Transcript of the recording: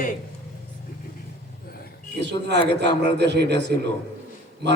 কিছুদিন আগে তো আমরা দেশে এটা ছিল।